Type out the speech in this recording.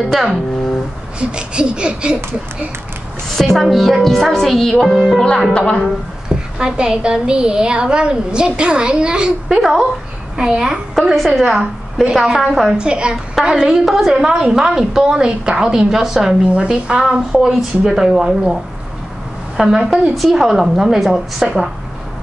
43212342，哇，好難讀啊！我哋講啲嘢，我媽咪唔識睇啦。呢度？係啊。咁你識唔識啊？你教翻佢。識啊。但係你要多謝媽咪，媽咪幫你搞掂咗上面嗰啲啱啱開始嘅對位喎，係咪？跟住之後琳琳你就識啦。